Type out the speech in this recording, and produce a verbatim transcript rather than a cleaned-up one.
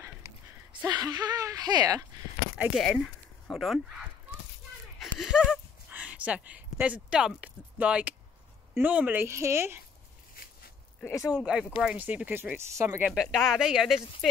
So here, again, hold on. So there's a dump, like normally here, it's all overgrown, you see, because it's summer again, but ah, there you go, there's a bit.